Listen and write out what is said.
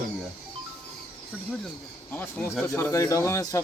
আমার সমস্ত সরকারি ডকুমেন্টস সব।